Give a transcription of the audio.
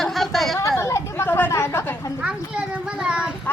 मला.